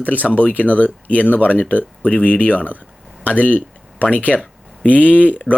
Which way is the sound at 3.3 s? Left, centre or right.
Left.